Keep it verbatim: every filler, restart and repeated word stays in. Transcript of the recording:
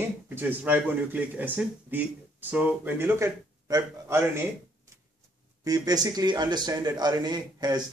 A, which is ribonucleic acid. The, so when we look at R N A, we basically understand that R N A has